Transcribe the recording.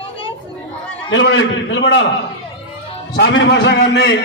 నిలబడాల. షాబీర్ బాషా గారిని.